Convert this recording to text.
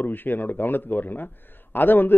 ஒரு விஷயம் என்னோட கவனத்துக்கு வரலன்னா அதை வந்து.